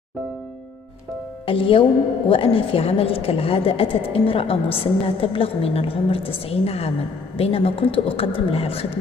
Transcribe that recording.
اليوم وأنا في عملي كالعادة أتت امرأة مسنة تبلغ من العمر 90 عاما. بينما كنت أقدم لها الخدمة.